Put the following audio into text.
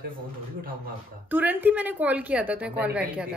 Phone थोड़ी उठाऊंगा आपका। तुरंत ही मैंने कॉल किया था, तुम्हें कॉल बैक किया था।